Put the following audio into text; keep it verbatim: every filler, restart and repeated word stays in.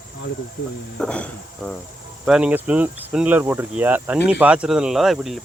ஆள் கூப்பிட்டு. ஆ, இப்போ நீங்கள் ஸ்பின் ஸ்பின்லர் போட்டிருக்கீங்க. தண்ணி பாய்ச்சறது நல்லதா இப்படி?